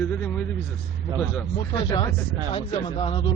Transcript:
Dediğim miydi biziz. Mutajans. Mutajans aynı zamanda Anadolu.